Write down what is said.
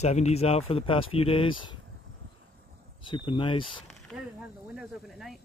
70s out for the past few days. Super nice. Better than having the windows open at night.